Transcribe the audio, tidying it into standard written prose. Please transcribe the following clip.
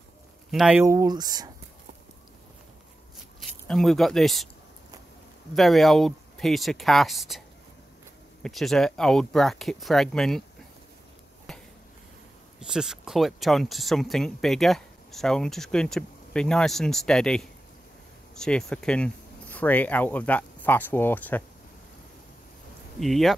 Nails. And we've got this very old piece of cast, which is an old bracket fragment. It's just clipped onto something bigger. So I'm just going to be nice and steady, see if I can free it out of that fast water. Yep.